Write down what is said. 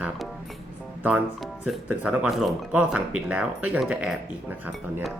ครับ ตอนตึกสรรพากรถล่มก็สั่งปิดแล้วก็ยังจะแอบอีกนะครับ ตอนเนี้ย